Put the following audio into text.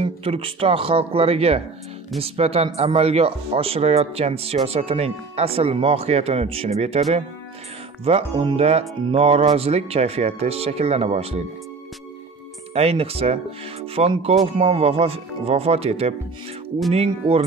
Turkiston xalqlariga nisbatan amalga oshirayotgan siyosatining asl mohiyatini tushunib yetadi va unda norozilik kayfiyati shakllana boshlaydi. Ayniqsa, fon Kaufman vafot etib, uning.